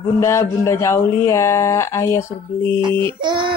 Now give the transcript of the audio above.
Bunda, bundanya Aulia, ayah suruh beli.